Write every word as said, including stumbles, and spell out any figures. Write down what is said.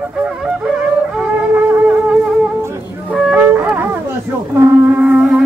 Espacio.